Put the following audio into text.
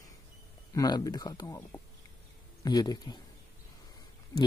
मैं अभी दिखाता हूँ आपको। ये देखें।